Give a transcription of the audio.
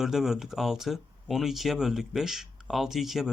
4'e böldük 6. 10'u 2'ye böldük 5. 6'yı 2'ye böldük.